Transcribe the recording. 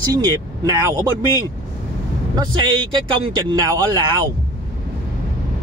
Xí nghiệp nào ở bên Miên, nó xây cái công trình nào ở Lào.